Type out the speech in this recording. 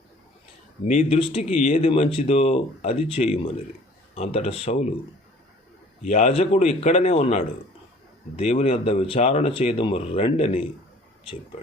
నీ దృష్టికి ఏది మంచిదో అది చేయుమనిరి. అంతటా సౌలు, యాజకుడు ఇక్కడనే ఉన్నాడు, దేవుని యొద్ద విచారణ చేయుదము రండని చెప్పాడు.